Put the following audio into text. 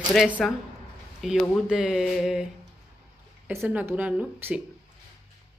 Fresa y yogur de... Ese es natural, ¿no? Sí.